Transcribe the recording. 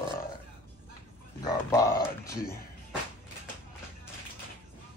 All right. Garbage.